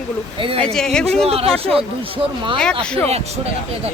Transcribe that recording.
এই যে এগুলো কিন্তু কটন। 200-র মাল 100। 100 টাকা পেয়ে যাচ্ছেন।